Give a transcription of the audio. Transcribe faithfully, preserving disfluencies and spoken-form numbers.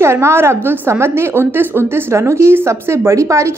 शर्मा और अब्दुल समद ने उनतीस उनतीस रनों की सबसे बड़ी पारी।